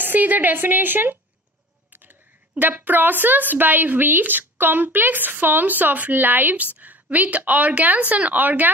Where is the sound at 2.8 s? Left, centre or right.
Right.